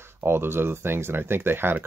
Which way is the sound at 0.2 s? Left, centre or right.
Right.